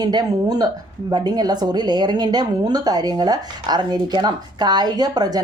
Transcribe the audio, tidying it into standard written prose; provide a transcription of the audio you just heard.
മൂന്ന് ബഡിങ് അല്ല, സോറി, ലെയറിങ്ങിന്റെ മൂന്ന് കാര്യങ്ങൾ അറിഞ്ഞിരിക്കണം. കായിക പ്രജനനം.